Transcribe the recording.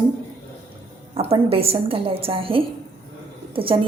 आपण बेसन घालायचं आहे. त्याच्याने.